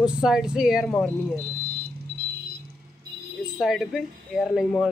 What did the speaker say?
उस साइड से एयर मारनी है हमें, इस साइड पे एयर नहीं मार।